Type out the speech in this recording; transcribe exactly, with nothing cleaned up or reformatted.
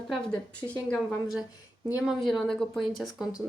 Naprawdę, przysięgam Wam, że nie mam zielonego pojęcia, skąd on.